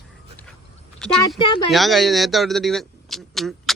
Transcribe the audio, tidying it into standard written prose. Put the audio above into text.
Tata, by. ഞാൻ കഴിഞ്ഞ നേരത്തെ അവിടെ ഇരുന്നിട്ട് ഇങ്ങനെ.